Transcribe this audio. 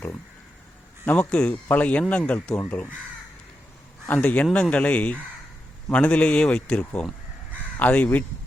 நமக்கு பல எண்ணங்கள் தோன்றும். அந்த எண்ணங்களை மனதிலேயே வைத்திருப்போம். அதை.